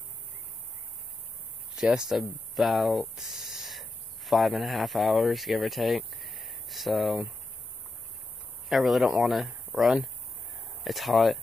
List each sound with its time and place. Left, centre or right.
1.8 s speech: centre
8.6 s speech: centre
10.8 s speech: centre